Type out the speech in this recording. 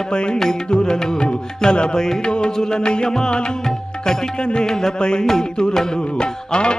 నిద్దురలు, 40 రోజుల నియమాలు, కటిక నేలపై నిద్దురలు. ఆ.